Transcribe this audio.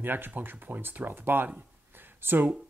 The acupuncture points throughout the body. So